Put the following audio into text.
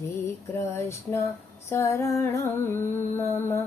શ્રી કૃષ્ણ શરણમ મમ.